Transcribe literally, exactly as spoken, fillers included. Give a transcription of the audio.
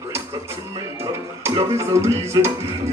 Break up to make up. Love is the reason.